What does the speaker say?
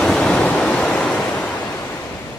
(no speech)